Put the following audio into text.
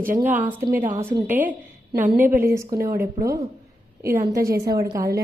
నిజంగా ఆస్తి మీద ఆశ ఉంటే నన్నే పెళ్లి చేసుకునేవాడు, ఎప్పుడో ఇదంతా చేసేవాడు కాదులే.